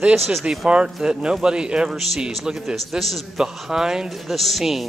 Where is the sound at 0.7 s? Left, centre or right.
Centre.